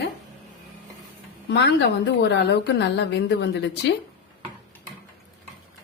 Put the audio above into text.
மாங்காய் வந்து ஓரளவுக்கு நல்லா வெந்து வந்துடுச்சு.